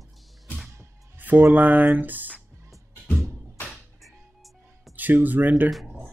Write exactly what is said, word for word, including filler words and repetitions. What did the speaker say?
Four lines, choose render.